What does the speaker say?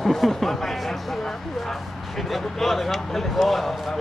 คุณพ่อเลยครับคุณพ่อ